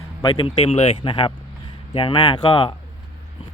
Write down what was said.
ใบเต็มๆเลยนะครับ ยางหน้าก็